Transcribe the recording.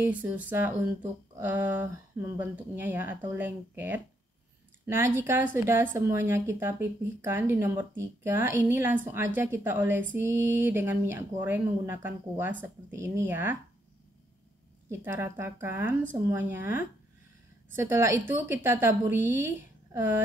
Susah untuk membentuknya ya, atau lengket. Nah, jika sudah semuanya kita pipihkan di nomor 3, ini langsung aja kita olesi dengan minyak goreng menggunakan kuas seperti ini ya. Kita ratakan semuanya. Setelah itu kita taburi.